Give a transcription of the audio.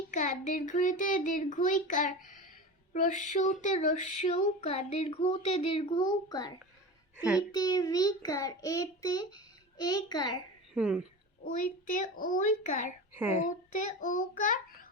কার, দীর্ঘইতে দীর্ঘইকার, রস্যৌতে রস্যৌকার, দীর্ঘতে দীর্ঘৌকার, রিতে রিকার, এতে একার, ওইতে ঐকার, ওতে ওকার।